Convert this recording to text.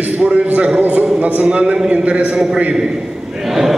Створюють загрозу національним інтересам України.